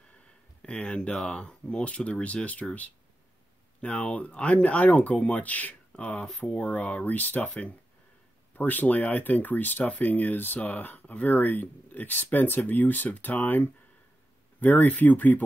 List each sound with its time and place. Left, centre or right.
0.6 s speech: centre
3.8 s speech: left